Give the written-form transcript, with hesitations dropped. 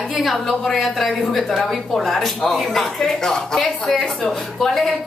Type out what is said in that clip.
Alguien habló por ahí atrás y dijo que tú eras bipolar. Oh, Dime, ¿qué es eso? ¿Cuál es el